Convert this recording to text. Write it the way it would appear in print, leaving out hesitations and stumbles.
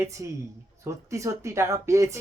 পেয়েছি, সত্যি সত্যি টাকা পেয়েছি।